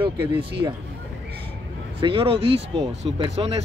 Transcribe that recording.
Que decía: señor obispo, su persona es